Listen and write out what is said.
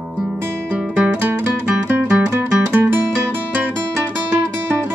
(no speech)